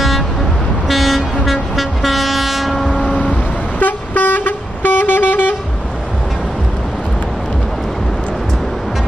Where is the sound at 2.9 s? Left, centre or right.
Right.